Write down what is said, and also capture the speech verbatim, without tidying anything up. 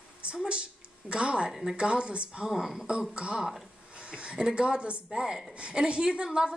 So much God in a godless poem, oh God. In a godless bed, in a heathen love.